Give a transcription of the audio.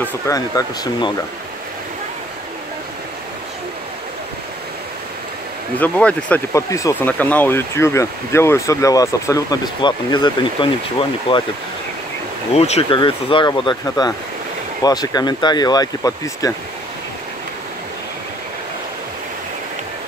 С утра не так уж и много. Не забывайте, кстати, подписываться на канал в YouTube. Делаю все для вас абсолютно бесплатно. Мне за это никто ничего не платит. Лучший, как говорится, заработок — это ваши комментарии, лайки, подписки.